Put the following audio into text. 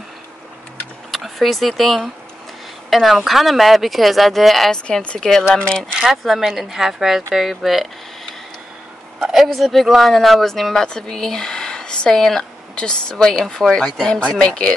Freezie thing. And I'm kind of mad because I did ask him to get lemon, half lemon and half raspberry, but it was a big line and I wasn't even about to be saying, just waiting for him to make it.